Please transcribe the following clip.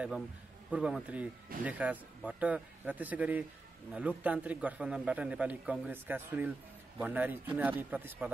एवं पूर्व मन्त्री लेखराज भट्ट र त्यसैगरी लोकतान्त्रिक गठबन्धनबाट नेपाली कंग्रेसका सुनिल भण्डारी चुनावी प्रतिस्पर्धा।